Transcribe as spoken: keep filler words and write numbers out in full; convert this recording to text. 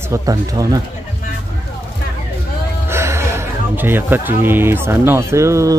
Số tần cho nè. Bây giờ có chỉ sáng nọ xíu.